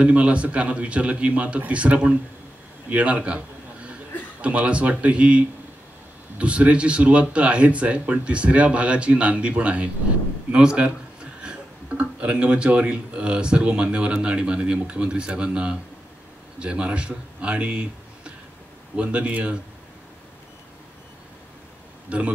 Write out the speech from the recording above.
त्यांनी मला असं कानात विचारलं की मग आता तिसरा पण येणार का? तर मला असं वाटतं ही दुसऱ्याची सुरुवात तर आहेच आहे, पण तिसऱ्या भागाची नांदी पण आहे. नमस्कार. रंगमंचावरील सर्व मान्यवरांना आणि माननीय मुख्यमंत्री साहेबांना जय महाराष्ट्र आणि वंदनीय धर्म.